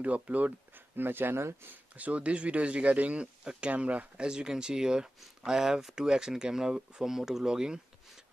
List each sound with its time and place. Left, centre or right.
0.0 s speech: right
2.0 s speech: right
4.3 s speech: centre